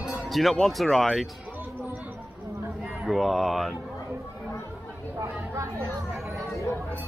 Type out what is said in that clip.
Do you not want to ride? Go on.